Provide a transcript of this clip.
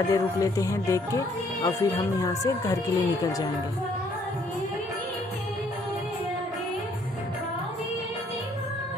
देर रुक लेते हैं देख के और फिर हम यहाँ से घर के लिए निकल जाएंगे।